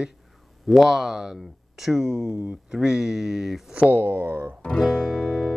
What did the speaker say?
1, 2, 3, 4.